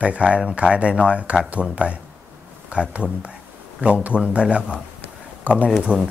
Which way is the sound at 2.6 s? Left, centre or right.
Right.